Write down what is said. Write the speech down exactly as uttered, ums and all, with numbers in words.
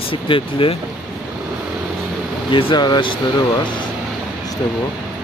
Bisikletli gezi araçları var. İşte bu.